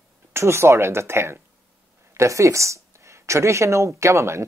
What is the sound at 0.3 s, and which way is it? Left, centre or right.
Speech, right.